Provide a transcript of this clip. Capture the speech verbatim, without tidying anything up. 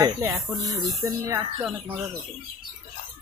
আসলে এখনই রিসেন্টলি আসলে অনেক মজা পাবে।